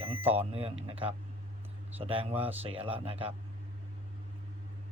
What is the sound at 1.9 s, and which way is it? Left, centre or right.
Speech, right.